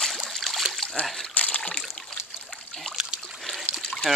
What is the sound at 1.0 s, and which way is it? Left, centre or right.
Speech, left.